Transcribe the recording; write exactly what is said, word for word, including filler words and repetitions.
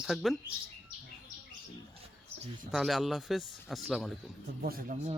থাকবেন। তাহলে আল্লাহ হাফেজ, আসসালামু আলাইকুম। বসেন আপনি।